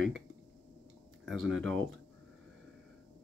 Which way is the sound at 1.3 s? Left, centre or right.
Right.